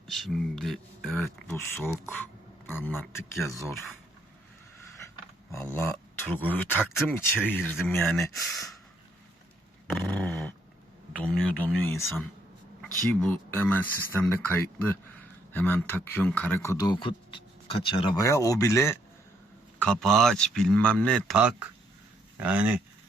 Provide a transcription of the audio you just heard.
Şimdi evet, bu soğuk anlattık ya, zor. Vallahi turboyu taktım, içeri girdim yani. Brrr, donuyor donuyor insan. Ki bu hemen sistemde kayıtlı. Hemen takıyorsun, kare kodu okut. Kaç arabaya o bile kapağı aç, bilmem ne tak. Yani.